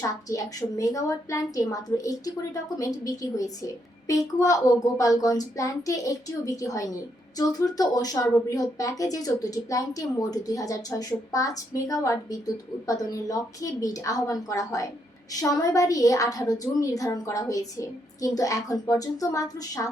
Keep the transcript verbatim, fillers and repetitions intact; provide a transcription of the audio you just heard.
সাতটি একশো মেগাওয়াট প্ল্যান্টে মাত্র একটি করে ডকুমেন্ট বিক্রি হয়েছে। পেকুয়া ও গোপালগঞ্জ প্ল্যান্টে একটিও বিক্রি হয়নি। চতুর্থ ও সর্ববৃহৎ প্যাকেজে চোদ্দটি প্ল্যান্টে মোট দুই হাজার ছয়শো পাঁচ মেগাওয়াট বিদ্যুৎ উৎপাদনের লক্ষ্যে বিড আহ্বান করা হয়। সময় বাড়িয়ে আঠারো জুন নির্ধারণ করা হয়েছে, কিন্তু এখন পর্যন্ত মাত্র সাত।